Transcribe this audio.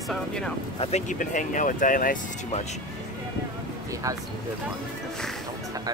So, you know. I think you've been hanging out with Dionysus too much. He has some good ones.